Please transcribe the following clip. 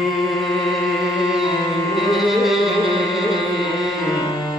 (no speech)